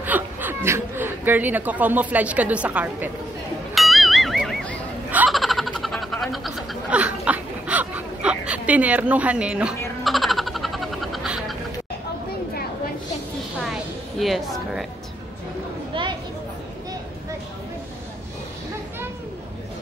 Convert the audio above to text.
Girlie, nagko-camouflage ka dun sa carpet. Tinernuhan eh, no? Opens at 1:55. Yes, correct. But then.